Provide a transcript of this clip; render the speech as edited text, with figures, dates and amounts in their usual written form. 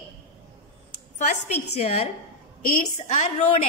First picture, it's a road.